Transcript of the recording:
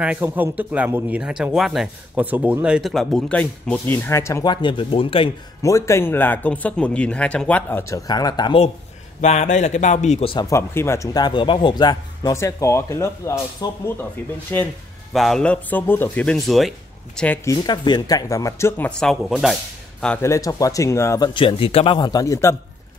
200 tức là 1200W này, còn số 4 đây tức là 4 kênh, 1200W nhân với 4 kênh, mỗi kênh là công suất 1200W ở trở kháng là 8 ohm. Và đây là cái bao bì của sản phẩm khi mà chúng ta vừa bóc hộp ra, nó sẽ có cái lớp xốp mút ở phía bên trên và lớp xốp mút ở phía bên dưới, che kín các viền cạnh và mặt trước mặt sau của con đẩy. Thế nên trong quá trình vận chuyển thì các bác hoàn toàn yên tâm.